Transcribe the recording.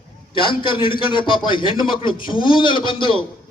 Tanker ಹಿಡ್ಕೊಂಡ್ರೆ ಪಾಪ ಹೆಣ್ಣು ಮಕ್ಕಳು ಕ್ಯೂನಲ್ಲಿ ಬಂದು.